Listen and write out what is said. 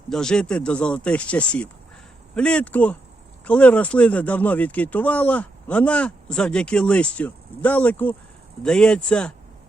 Дожити до золотих часів. Влітку, коли рослина давно відквітувала, вона завдяки листю здалеку здається.